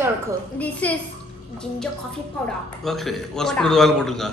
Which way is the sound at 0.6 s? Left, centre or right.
Centre.